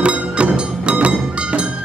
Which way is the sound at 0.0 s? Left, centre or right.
Right.